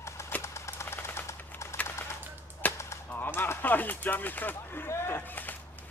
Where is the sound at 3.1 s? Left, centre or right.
Left.